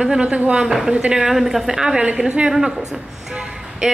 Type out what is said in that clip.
No tengo hambre, pero sí tenía ganas de mi café. Ah, vean, les quiero enseñar una cosa.